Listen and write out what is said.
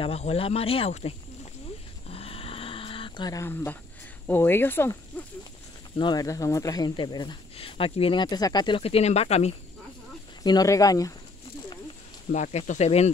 Bajó la marea usted. Ah, caramba. ¿O ellos son? No, ¿verdad? Son otra gente, ¿verdad? Aquí vienen a sacarte los que tienen vaca, a mí. Y no regaña. Va, que esto se vende.